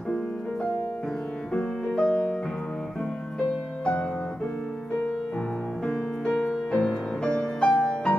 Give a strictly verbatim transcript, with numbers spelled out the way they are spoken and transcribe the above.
(no speech)